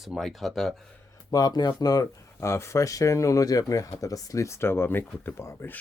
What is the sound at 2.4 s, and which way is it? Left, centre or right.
Speech, left.